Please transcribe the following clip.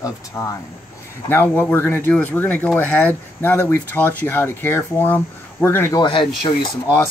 Of time. Now what we're going to do is we're going to go ahead, now that we've taught you how to care for them, we're going to go ahead and show you some awesome